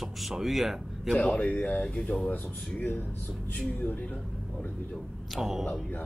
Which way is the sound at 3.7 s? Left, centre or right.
Left.